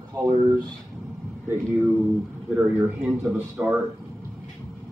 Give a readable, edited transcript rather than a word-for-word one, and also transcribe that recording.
Colors that are your hint of a start.